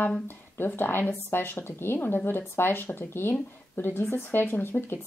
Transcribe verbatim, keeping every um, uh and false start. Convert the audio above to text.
Haben, dürfte ein bis zwei Schritte gehen und er würde zwei Schritte gehen, würde dieses Feld hier nicht mitgezählt.